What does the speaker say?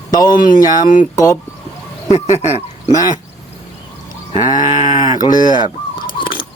ต้มยำกบ มา ฮากเลือด